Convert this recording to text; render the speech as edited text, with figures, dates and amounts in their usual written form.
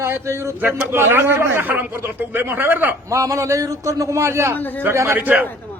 याचा विरोध करू नको जग तुला लाज माझ्या. वाटते, हराम करतो तू लय मोठा बरं का. मामाला लय विरोध करू नको माझ्या. जगमारीच्या.